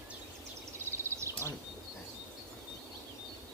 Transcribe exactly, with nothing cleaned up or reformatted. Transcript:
Kukaan nyt.